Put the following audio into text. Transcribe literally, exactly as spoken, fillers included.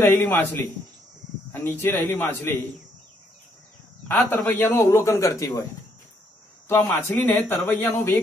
રહેલી માછલી, આ નીચે રહેલી માછલી આ તરવૈયાનું અવલોકન કરતી હોય તો આ માછલીને તરવૈયાનો વેગ.